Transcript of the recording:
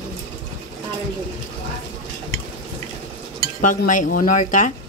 Parang dun. Pag may honor ka?